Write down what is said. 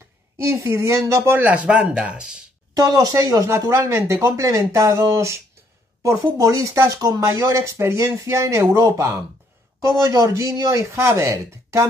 incidiendo por las bandas. Todos ellos naturalmente complementados por futbolistas con mayor experiencia en Europa, como Jorginho y Havertz.